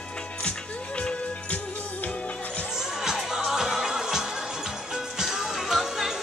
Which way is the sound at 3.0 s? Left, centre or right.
Centre.